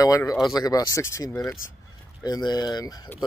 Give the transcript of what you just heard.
I was like about 16 minutes, and then